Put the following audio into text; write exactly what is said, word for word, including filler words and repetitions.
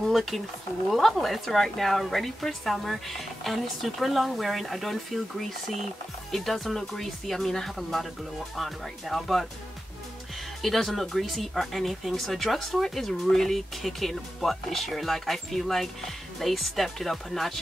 Looking flawless right now, ready for summer, and it's super long wearing. I don't feel greasy. It doesn't look greasy. I mean, I have a lot of glow on right now, but it doesn't look greasy or anything. So drugstore is really kicking butt this year. Like, I feel like they stepped it up a notch.